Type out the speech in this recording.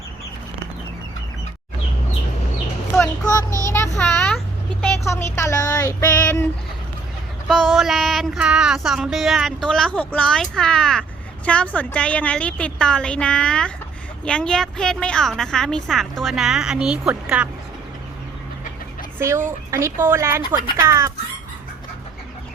ส่วนคอกนี้นะคะ พี่เต้คอกนี้ต่อเลยเป็น โปแลนด์ค่ะ2 เดือนตัวละ600ค่ะ ชอบสนใจยังไงรีบติดต่อเลยนะ ยังแยกเพศไม่ออกนะคะ มี3ตัวนะ อันนี้ขนกลับ ซิลอันนี้โปแลนด์ขนกลับ